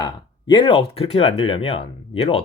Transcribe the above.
얘를 그렇게 만들려면 얘를.